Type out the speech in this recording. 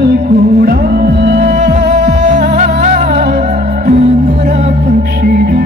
കൂടാ. പക്ഷികൾ.